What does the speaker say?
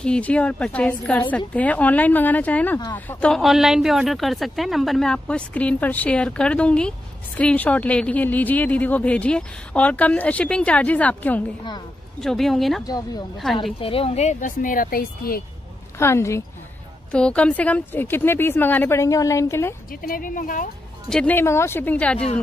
कीजिए और परचेज कर सकते हैं। ऑनलाइन मंगाना चाहे ना तो ऑनलाइन भी ऑर्डर कर सकते हैं। नंबर मैं आपको स्क्रीन पर शेयर कर दूंगी, स्क्रीनशॉट ले लीजिए, दीदी को भेजिए। और कम शिपिंग चार्जेस आपके होंगे। हाँ, जो भी होंगे ना, जो भी होंगे। हाँ जी, तेरे होंगे बस, मेरा 23 की एक। हाँ जी, तो कम से कम कितने पीस मंगाने पड़ेंगे ऑनलाइन के लिए? जितने भी मंगाओ, जितने ही मंगाओ, शिपिंग चार्जेस।